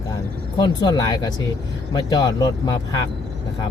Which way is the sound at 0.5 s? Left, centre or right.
Centre.